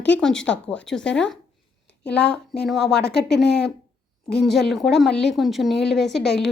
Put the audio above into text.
కొంచెం తక్కువ. చూసారా, ఇలా నేను ఆ వడకట్టిన గింజలు కూడా మళ్ళీ కొంచెం నీళ్ళు వేసి డైల్యూట్.